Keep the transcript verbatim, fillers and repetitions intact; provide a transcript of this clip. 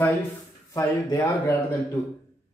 Five, five, they are greater than two.